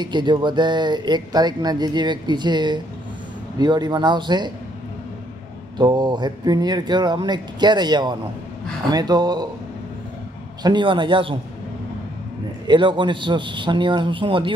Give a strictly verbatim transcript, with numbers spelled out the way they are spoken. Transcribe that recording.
કે જો બધા એક તારીખના જે જે વ્યક્તિ છે દિવાળી મનાવશે તો happy new year કે અમને ક્યારે જવાનું? અમે તો શનિવારના જાશું, એ લોકોની શનિવાર શું?